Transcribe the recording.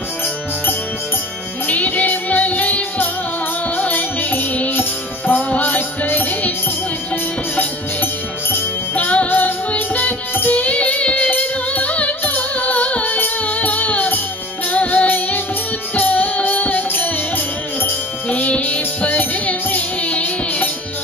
निर्मल वाणी पाकर तुझसे नाम न तेरा गाया, नायक हे परमेश्वर।